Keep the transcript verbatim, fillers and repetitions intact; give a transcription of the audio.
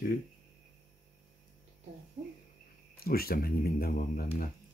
Telefon? Úristen, mennyi minden van benne.